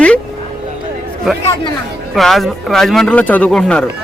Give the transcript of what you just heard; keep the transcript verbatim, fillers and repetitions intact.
రాజ్ రాజమండ్రిలో చదువుకుంటున్నారు.